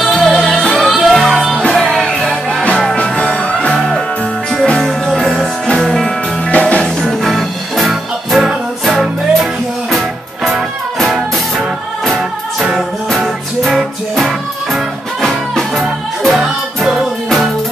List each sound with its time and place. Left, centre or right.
0.0 s music: centre
6.5 s music: left
6.8 s music: centre